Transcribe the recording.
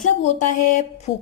मतलब होता है।